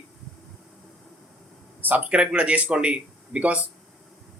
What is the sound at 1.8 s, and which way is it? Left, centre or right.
A man's voice, right.